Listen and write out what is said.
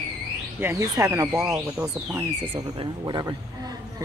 Yeah, he's having a ball with those appliances over there, whatever.